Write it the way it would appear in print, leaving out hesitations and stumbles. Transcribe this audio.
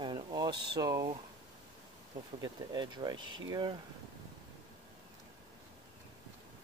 And also, don't forget the edge right here.